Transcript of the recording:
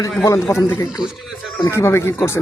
বলেন তো প্রথম থেকে একটু, মানে কিভাবে কি করছেন?